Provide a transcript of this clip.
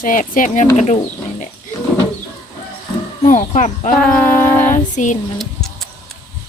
แซ่บแซ่บย้อนกระดูกนี่แหละ หม้อความป้าซีนมัน